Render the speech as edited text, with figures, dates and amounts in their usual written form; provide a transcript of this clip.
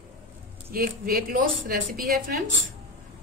ये एक weight loss recipe है फ्रेंड्स।